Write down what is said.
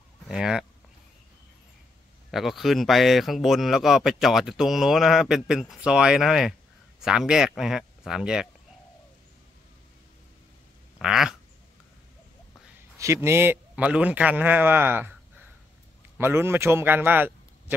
นี่ฮะ แล้วก็ขึ้นไปข้างบนแล้วก็ไปจอดอยู่ตรงโน้นนะฮะเป็นซอยนะเนี่ยสามแยกนะฮะสามแยก อ่ะ คลิปนี้มาลุ้นกันฮะว่า มาลุ้นมาชมกันว่าจะ